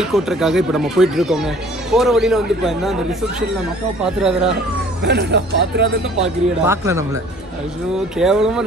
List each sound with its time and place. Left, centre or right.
0.0 s speech: centre
5.0 s speech: right
6.6 s speech: centre
8.2 s speech: centre